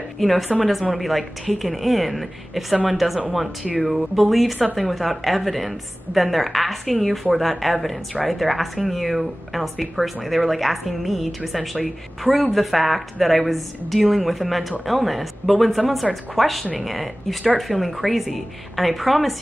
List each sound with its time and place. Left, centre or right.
0.2 s speech: centre